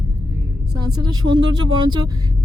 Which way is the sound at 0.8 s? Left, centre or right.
Centre.